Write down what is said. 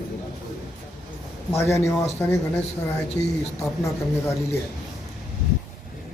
माझ्या निवासस्थानी गणेश रायाची स्थापना करण्यात आलेली आहे.